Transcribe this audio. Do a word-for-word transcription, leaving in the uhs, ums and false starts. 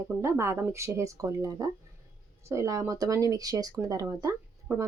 లేకుండా బాగా మిక్స్ చేసేసుకోవాలి ఇలాగా. సో ఇలా మొత్తం అన్నీ మిక్స్ చేసుకున్న తర్వాత ఇప్పుడు మనం.